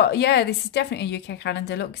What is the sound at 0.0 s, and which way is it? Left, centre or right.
A woman's voice, left.